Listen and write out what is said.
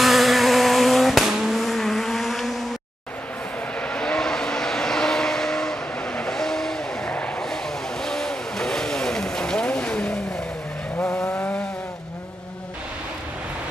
(no speech)